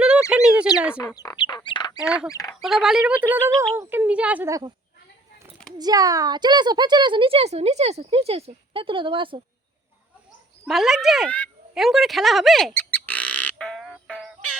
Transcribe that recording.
দেবো, ফের নিচে চলে আসবে। দেখো, ওকে বালির উপর তুলে দেবো, ওকে নিচে আসবে। দেখো, যা চলে এসো, ফের চলে এসো, নিচে এসো, নিচে এসো, নিচে এসো, ফের তুলে দেবো, আসো। ভাল লাগছে? এরকম করে খেলা হবে?